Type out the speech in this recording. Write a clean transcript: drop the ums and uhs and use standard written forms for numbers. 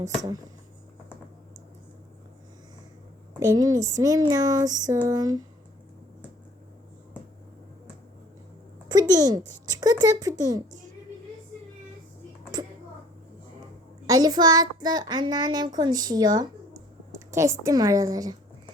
Olsun? Benim ismim ne olsun? Puding. Çikolata puding. Ali Fuat'la anneannem konuşuyor. Kestim araları.